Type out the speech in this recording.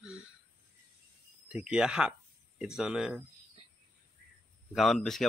ঢেকীয়া শাক, এইটো তাৰমানে গাঁৱত বেছিকৈ।